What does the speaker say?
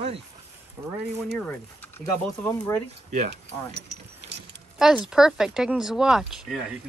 Ready. We're ready when you're ready. You got both of them ready? Yeah. All right. That is perfect. I can just watch. Yeah, you can.